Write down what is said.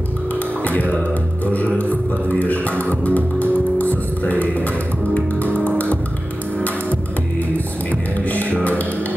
Я тоже в подвешенном состоянии. И с меня еще.